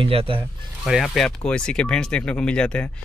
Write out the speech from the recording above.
मिल जाता है। और यहाँ पे आपको एसी के वेंट्स देखने को मिल जाते हैं।